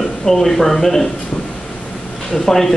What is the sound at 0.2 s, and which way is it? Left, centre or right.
Speech, centre.